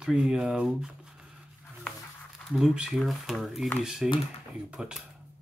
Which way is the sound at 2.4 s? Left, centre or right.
Centre.